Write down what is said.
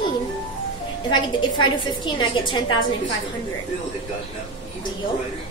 If I do 15, I get 10,500. Deal.